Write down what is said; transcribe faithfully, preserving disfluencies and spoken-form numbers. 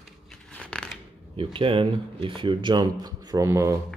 You can, if you jump from a